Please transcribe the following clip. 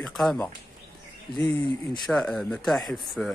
إقامة لإنشاء متاحف.